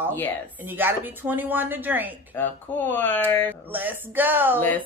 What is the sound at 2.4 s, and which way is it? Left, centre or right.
Speech, centre.